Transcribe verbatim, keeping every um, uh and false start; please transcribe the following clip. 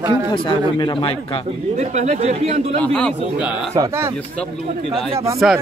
क्यों फंसा हुआ मेरा माइक का? नहीं, पहले जे पी आंदोलन भी यहीं होगा, ये सब लोगों की राय। सर।